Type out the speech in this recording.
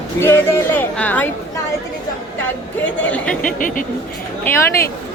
గేదెలే. ఏమండి?